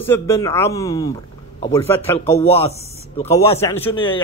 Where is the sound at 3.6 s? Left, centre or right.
Centre.